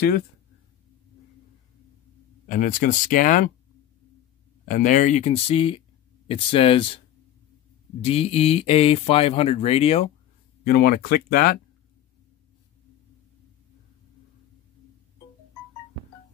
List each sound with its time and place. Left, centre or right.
2.4 s speech: left
4.6 s speech: left
8.0 s speech: left
10.6 s speech: left